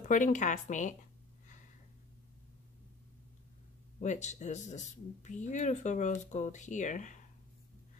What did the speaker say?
Supporting castmate, which is this beautiful rose gold here.